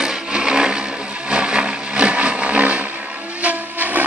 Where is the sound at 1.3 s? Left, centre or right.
Centre.